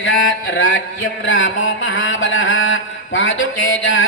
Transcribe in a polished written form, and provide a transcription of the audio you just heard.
రాజ్యం రామో మహాబలః పాదుకే.